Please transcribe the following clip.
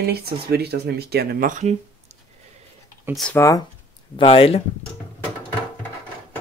Nicht, sonst würde ich das nämlich gerne machen. Und zwar, weil.